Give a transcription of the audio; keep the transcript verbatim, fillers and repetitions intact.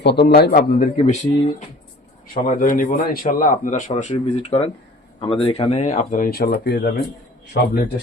প্রথম লাইভ, আপনাদেরকে বেশি সময় ধরে নিব না ইনশাল্লাহ। আপনারা সরাসরি ভিজিট করেন আমাদের এখানে, আপনারা ইনশাল্লাহ পেয়ে যাবেন সব লেটেস্ট।